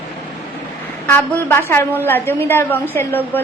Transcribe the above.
আবুল বাশার মোল্লা জমিদার বংশের লোক বলে।